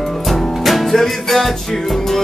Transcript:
Tell you that you.